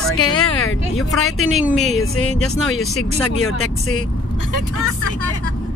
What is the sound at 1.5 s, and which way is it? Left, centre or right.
Speech, centre.